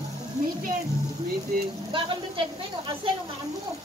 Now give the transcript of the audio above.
200. 200. باغ له تدبين وعسل ومعمول.